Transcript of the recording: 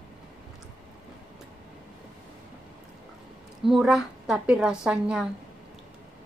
Murah tapi rasanya.